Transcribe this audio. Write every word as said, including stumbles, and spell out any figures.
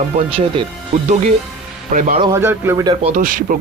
পঞ্চায়েতের উদ্যোগে প্রায় বারো হাজার কিলোমিটার পথশ্রী।